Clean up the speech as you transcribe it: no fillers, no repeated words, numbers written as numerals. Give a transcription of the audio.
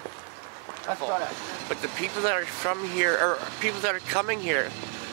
But the people that are from here, or people that are coming here,